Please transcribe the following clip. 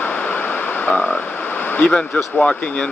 Even just walking in.